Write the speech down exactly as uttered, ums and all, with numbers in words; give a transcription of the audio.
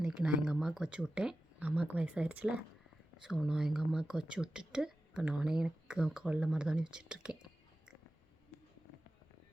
இன்றைக்கி நான் எங்கள் அம்மாவுக்கு வச்சு விட்டேன். எங்கள் அம்மாவுக்கு வயசாயிருச்சுல, ஸோ நான் எங்கள் அம்மாவுக்கு வச்சு விட்டுட்டு இப்போ நானே எனக்கு காலில் மருதாணி வச்சிட்ருக்கேன்.